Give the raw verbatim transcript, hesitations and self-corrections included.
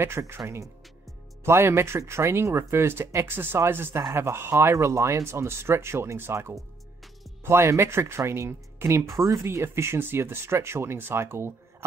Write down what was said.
Plyometric training. Plyometric training refers to exercises that have a high reliance on the stretch shortening cycle. Plyometric training can improve the efficiency of the stretch shortening cycle,